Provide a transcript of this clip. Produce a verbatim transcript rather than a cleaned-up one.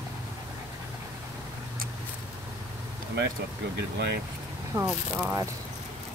I may still have to go get it lanced. Oh, God.